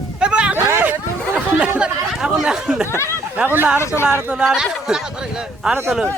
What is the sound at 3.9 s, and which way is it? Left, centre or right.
Speech, left.